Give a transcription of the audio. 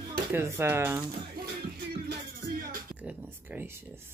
Because, goodness gracious.